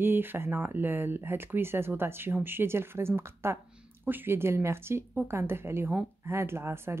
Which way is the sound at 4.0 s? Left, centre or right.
Right.